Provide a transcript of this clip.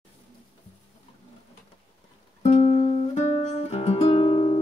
(no speech)